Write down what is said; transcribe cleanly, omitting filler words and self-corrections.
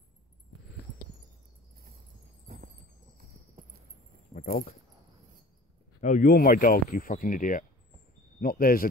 My dog. Oh, you're my dog, you fucking idiot. Not there's a